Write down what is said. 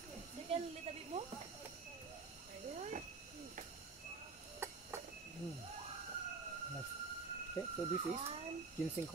Second, little bit more. Good. Nice. Okay, so this is ginseng.